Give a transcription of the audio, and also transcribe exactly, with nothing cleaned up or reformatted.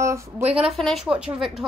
We're gonna finish watching Victoria.